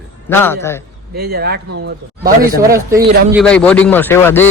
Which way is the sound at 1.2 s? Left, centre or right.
Right.